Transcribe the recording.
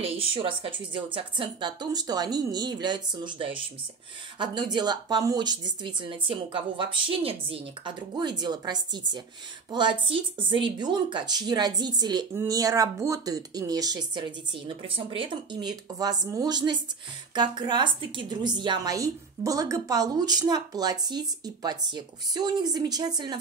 Еще раз хочу сделать акцент на том, что они не являются нуждающимися. Одно дело помочь действительно тем, у кого вообще нет денег, а другое дело, простите, платить за ребенка, чьи родители не работают, имея шестеро детей, но при всем при этом имеют возможность как раз-таки, друзья мои, благополучно платить ипотеку. Все у них замечательно.